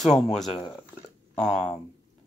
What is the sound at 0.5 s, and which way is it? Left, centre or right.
Speech, centre.